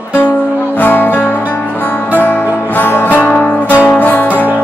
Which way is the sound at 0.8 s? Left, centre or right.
Left.